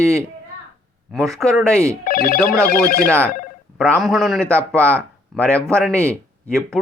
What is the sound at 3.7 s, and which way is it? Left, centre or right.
Speech, centre.